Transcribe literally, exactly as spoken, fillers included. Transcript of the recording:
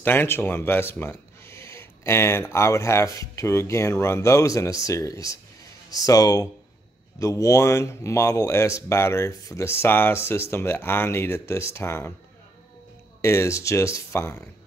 Substantial investment, and I would have to again run those in a series. So the one Model S battery for the size system that I need at this time is just fine.